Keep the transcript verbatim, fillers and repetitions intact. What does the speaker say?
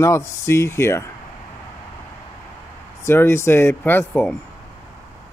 Not see here. There is a platform.